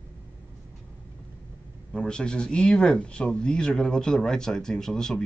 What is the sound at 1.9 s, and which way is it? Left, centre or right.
Speech, centre.